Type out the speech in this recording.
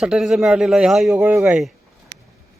सटाण्याचा मिळालेला आहे. हा योगायोग आहे.